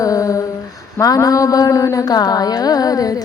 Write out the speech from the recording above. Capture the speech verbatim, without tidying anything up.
मानव बनून काय अर्थ.